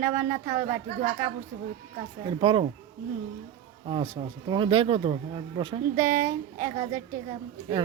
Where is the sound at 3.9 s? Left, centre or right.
Centre.